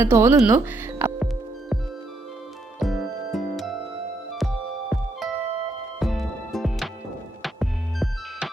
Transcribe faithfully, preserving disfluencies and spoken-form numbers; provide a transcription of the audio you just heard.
തോന്നുന്നു.